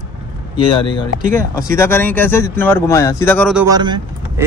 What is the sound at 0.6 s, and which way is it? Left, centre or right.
Speech, centre.